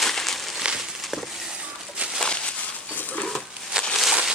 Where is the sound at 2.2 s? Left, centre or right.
Centre.